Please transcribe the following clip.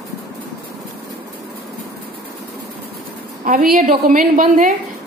अभी ये डॉक्यूमेंट बंद है।